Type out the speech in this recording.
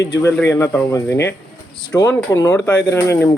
ಜ್ಯುವೆಲ್ರಿಯನ್ನು ತೊಗೊಬಂದಿದ್ದೀನಿ. Stone ನೋಡ್ತಾ ಇದ್ರೆ ನಿಮ್ಗೆ.